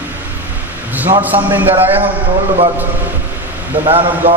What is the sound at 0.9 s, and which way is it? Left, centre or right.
A man's voice, right.